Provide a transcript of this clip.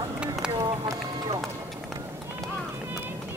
30秒84。